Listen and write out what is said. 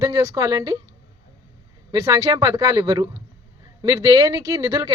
అర్థం చేసుకోవాలండి. మీరు సంక్షేమ పథకాలు ఇవ్వరు, మీరు దేనికి నిధులు.